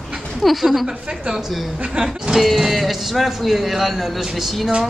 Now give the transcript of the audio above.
Todo perfecto. Sí. Esta semana fui a los vecinos.